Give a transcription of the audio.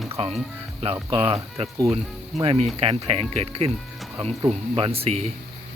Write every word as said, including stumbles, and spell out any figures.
ของเหล่ากอตระกูลเมื่อมีการแผลงเกิดขึ้นของกลุ่มบอนสี